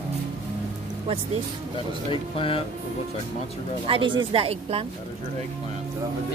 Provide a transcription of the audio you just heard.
What's this? That is eggplant. It looks like mozzarella. Ah, this is the eggplant. That is your eggplant.